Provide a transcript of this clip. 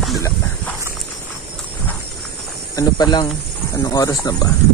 Dula. Ano pa lang, anong oras na ba?